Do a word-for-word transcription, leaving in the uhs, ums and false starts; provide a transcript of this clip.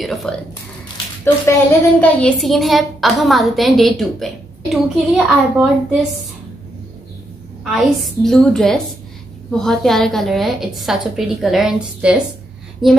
Beautiful. तो पहले दिन का ये सीन है। अब हम आ जाते हैं डे टू पे। टू के लिए I bought this ice blue dress. बहुत प्यारा कलर है, it's such a pretty color and this ये।